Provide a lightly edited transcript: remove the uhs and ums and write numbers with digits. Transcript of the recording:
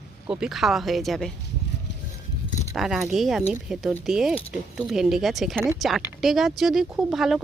Copy খাওয়া হয়ে যাবে। তার আগেই আমি ভেতর দিয়ে একটু একটু ভেন্ডি গাছ, এখানে 4টে গাছ যদি খুব ভালো।